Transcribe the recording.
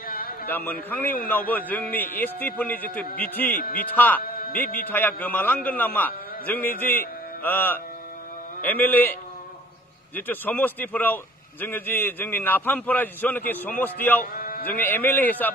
दा मोनखांनायनि उनावबो जोंनि एसटिफोरनि जिथु बिथा, बे बिथाया गोमालांगोन नामा? जोंनि जि MLA जिथु समस्तिफोराव जोङो जि जोंनि नाफामफोरा जिसुनाखि समस्तियाव जोङो MLA हिसाबै।